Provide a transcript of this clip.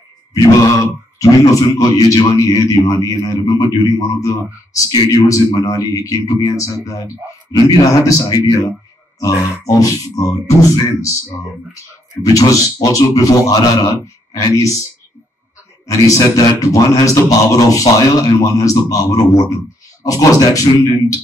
We were doing a film called Yeh Jawaani Hai Deewani, and I remember during one of the schedules in Manali, he came to me and said that, Ranbir, I have this idea of two friends, which was also before RRR, and he said that one has the power of fire and one has the power of water. Of course, that film didn't